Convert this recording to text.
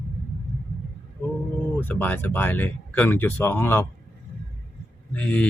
โอ้สบายสบายเลย เครื่อง 1.2 ของเรา นี่